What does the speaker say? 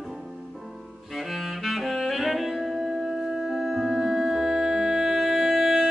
(no speech)